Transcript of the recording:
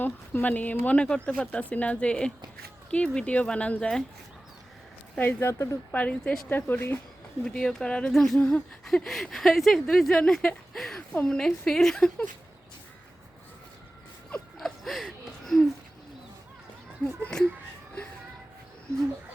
মানে মনে করতে পারতাছি না যে কি ভিডিও বানান যায়। তাই যতটুকু পারি চেষ্টা করি ভিডিও করার জন্য। এই যে দুইজনে অমনে ফির।